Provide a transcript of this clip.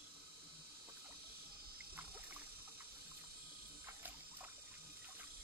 (no speech)